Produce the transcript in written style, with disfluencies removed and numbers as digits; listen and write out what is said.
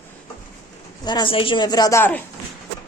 Zaraz zajrzymy w radary.